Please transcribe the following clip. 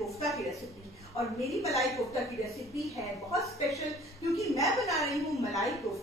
कोफ्ता की रेसिपी। और मेरी मलाई कोफ्ता की रेसिपी है बहुत स्पेशल, क्योंकि मैं बना रही हूँ मलाई कोफ्ता।